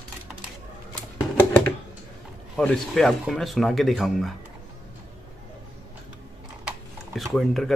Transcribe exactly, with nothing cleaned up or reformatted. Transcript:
और इस पर आपको मैं सुना के दिखाऊंगा। इसको एंटर कर।